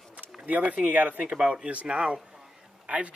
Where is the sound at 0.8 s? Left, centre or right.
Right.